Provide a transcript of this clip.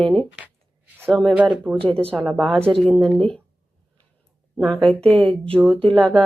స్వామివారి పూజ అయితే చాలా బాగా జరిగిందండి. నాకైతే జ్యోతిలాగా.